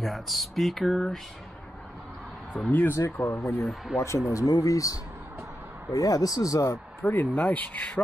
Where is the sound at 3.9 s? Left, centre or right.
Left.